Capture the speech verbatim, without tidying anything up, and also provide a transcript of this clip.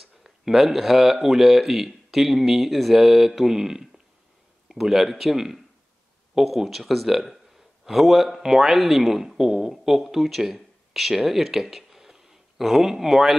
Man haulai tilmizatun. Bular kim? O'quvchi qizlar. Huwa muallimun. U o'qituvchi. Kishi erkak. Hum.